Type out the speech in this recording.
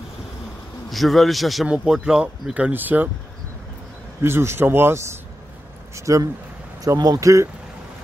Je vais aller chercher mon pote là, mécanicien. Bisous, je t'embrasse. Je t'aime. Tu vas me manquer.